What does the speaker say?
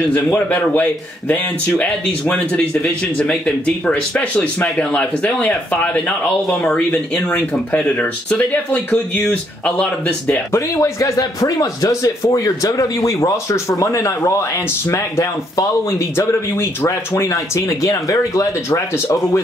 And what a better way than to add these women to these divisions and make them deeper, especially SmackDown Live, because they only have 5 and not all of them are even in-ring competitors. So they definitely could use a lot of this depth. But anyways, guys, that pretty much does it for your WWE rosters for Monday Night Raw and SmackDown following the WWE Draft 2019. Again, I'm very glad the draft is over with.